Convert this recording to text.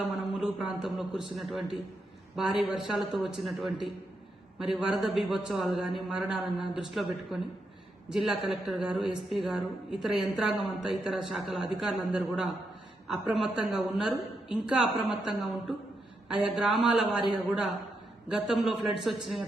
మన ములుగు ప్రాంతంలో కురిసినటువంటి భారీ వర్షాలతో వచ్చినటువంటి మరి వరద బీభత్సవాలు కానీ మరణాలను కానీ దృష్టిలో పెట్టుకొని జిల్లా కలెక్టర్ గారు, ఎస్పీ గారు, ఇతర యంత్రాంగం అంతా, ఇతర శాఖల అధికారులందరూ కూడా అప్రమత్తంగా ఉన్నారు. ఇంకా అప్రమత్తంగా ఉంటూ ఆయా గ్రామాల వారీగా కూడా గతంలో ఫ్లడ్స్ వచ్చిన.